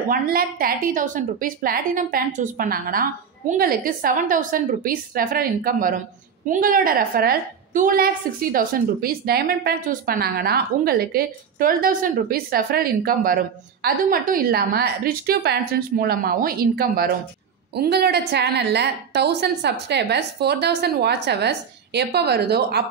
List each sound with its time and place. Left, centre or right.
0.1 s a woman's voice: right